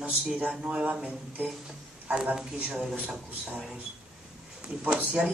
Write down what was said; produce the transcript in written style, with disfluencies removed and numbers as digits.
Conocidas nuevamente al banquillo de los acusados. Y por si alguien